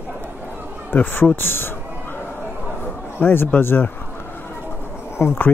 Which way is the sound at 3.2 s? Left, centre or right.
Left.